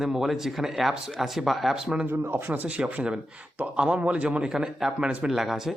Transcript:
মোবাইলে যেখানে অ্যাপস আছে বা apps management option আছে সেই অপশনে যাবেন। তো আমার মোবাইলে যেমন এখানে অ্যাপ ম্যানেজমেন্ট লেখা আছে।